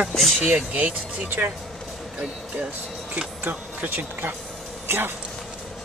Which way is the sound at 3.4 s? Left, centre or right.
Right.